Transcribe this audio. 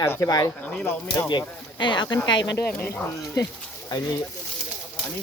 อธิบาย อันนี้เราไม่เอาครับ เออเอากรรไกรมาด้วยไหม ไอ้นี่ อันนี้